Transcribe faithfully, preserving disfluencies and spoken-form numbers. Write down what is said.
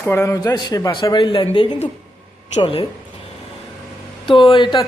করানো যায়, সে বাসা বাড়ির লাইন দিয়ে কিন্তু চলে। তো এটা।